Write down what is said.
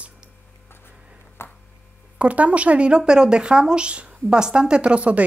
Cortamos el hilo, pero dejamos bastante trozo de